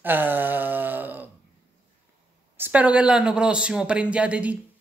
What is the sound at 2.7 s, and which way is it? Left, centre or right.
A man's voice, centre.